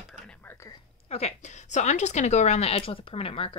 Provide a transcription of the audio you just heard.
Permanent marker. Okay, so I'm just going to go around the edge with a permanent marker.